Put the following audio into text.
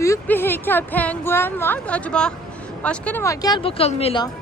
Büyük bir heykel penguen var. Acaba başka ne var? Gel bakalım Ela.